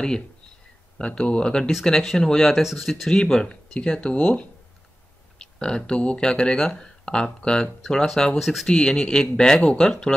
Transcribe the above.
रही है। तो अगर डिसकनेक्शन हो जाता है 63 पर, ठीक है, तो वो क्या करेगा आपका थोड़ा सा वो 60 यानी एक बैक होकर थोड़ा।